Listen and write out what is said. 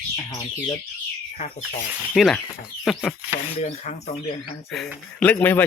อาหารทีละ 5 กระสอบ นี่นะ ครับ 2 เดือนครั้ง 2 เดือนครั้งเซ ลึกไหมว่า